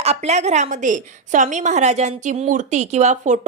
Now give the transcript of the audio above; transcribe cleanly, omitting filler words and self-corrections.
आपल्या घरामध्ये स्वामी महाराजांची मूर्ती किंवा फोटो.